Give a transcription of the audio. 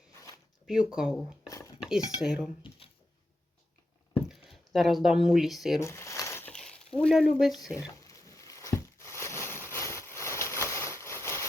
П'ю каву із сиром. Зараз дам мулі сиру. Муля любить сир.